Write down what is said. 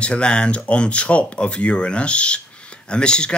To land on top of Uranus, and this is going